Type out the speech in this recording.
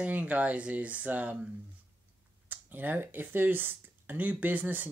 Saying, guys, is you know, if there's a new business in